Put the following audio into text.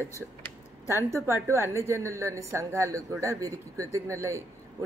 తనతో పాటు అన్ని జనుల్లోని సంఘాలు కూడా వీరికి కృతజ్ఞులై.